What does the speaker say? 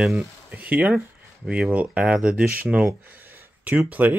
And here we will add additional two plates.